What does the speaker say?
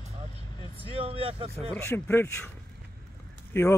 Završim priču. I